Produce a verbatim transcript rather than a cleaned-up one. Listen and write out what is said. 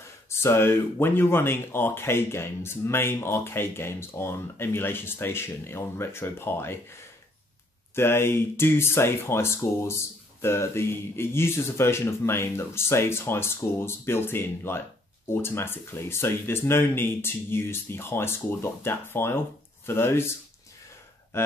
So when you're running arcade games, MAME arcade games on EmulationStation on RetroPie, they do save high scores. The, the it uses a version of MAME that saves high scores built in, like automatically. So there's no need to use the highscore dot dat file for those.